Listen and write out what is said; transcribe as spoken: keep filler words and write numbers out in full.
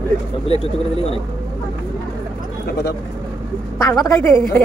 সবগুলো একটু একটু করে দিলেই অনেক। পারবা তো খাইতে।